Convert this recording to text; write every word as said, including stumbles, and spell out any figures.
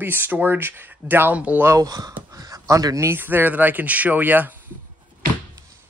Be storage down below underneath there that I can show you.